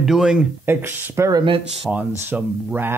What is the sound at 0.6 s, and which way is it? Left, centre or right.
Speech, right.